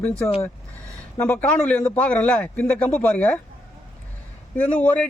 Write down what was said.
அப்படின்னு நம்ம காணொலி வந்து பார்க்குறோம்ல. இந்த கம்பு பாருங்கள், இது வந்து ஒரு